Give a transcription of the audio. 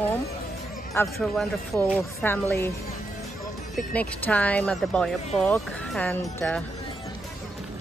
Home after a wonderful family picnic time at the Boyer Park, and